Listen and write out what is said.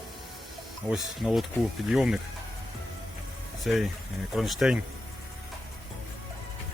Ось на лотку підйомник. Цей кронштейн.